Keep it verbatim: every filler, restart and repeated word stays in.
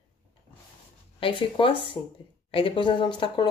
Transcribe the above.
Aí, ficou assim. Aí, depois nós vamos estar colocando.